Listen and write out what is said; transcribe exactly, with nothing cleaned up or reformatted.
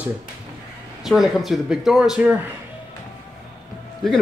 Here. So we're gonna come through the big doors here. You're gonna